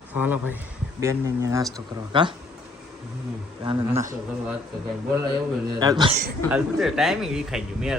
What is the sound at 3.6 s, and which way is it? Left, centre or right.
Speech, centre.